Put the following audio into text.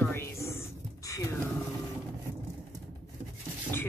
Stories to.